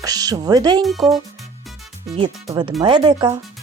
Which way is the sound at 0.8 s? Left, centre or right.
Centre.